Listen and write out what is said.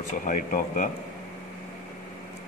So height of the